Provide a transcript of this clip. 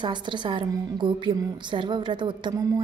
శాస్త్రసారము, గోప్యము, సర్వవ్రత ఉత్తమము.